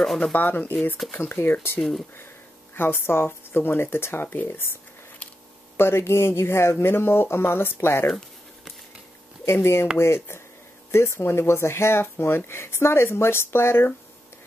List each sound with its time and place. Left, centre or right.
0.2 s speech: left
1.8 s speech: centre
2.7 s speech: left
5.8 s speech: left
9.4 s speech: left